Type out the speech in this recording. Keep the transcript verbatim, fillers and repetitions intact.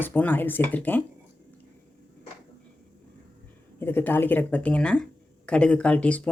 Spoon oil சேர்த்துருக்கேன். இதுக்கு தாளிக்கிறதுக்கு பார்த்திங்கன்னா கடுகு கால் டீஸ்பூன்.